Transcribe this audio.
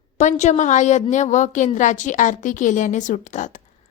पंचमहायज्ञ व केंद्राची आरती केल्याने सुटतात.